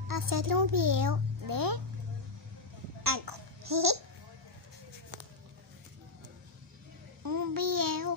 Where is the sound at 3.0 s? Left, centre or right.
Right.